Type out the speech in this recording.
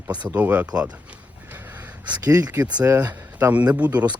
Посадовий оклад. Скільки це там, не буду.